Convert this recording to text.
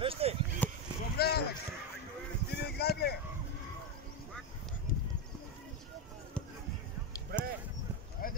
Добре, Алекс! Ти не играй, бе! Добре!